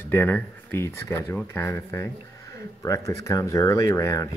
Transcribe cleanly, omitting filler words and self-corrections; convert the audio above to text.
Dinner, feed schedule kind of thing. Breakfast comes early around